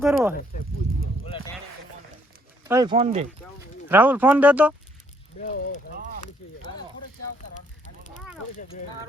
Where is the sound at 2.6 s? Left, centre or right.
Centre.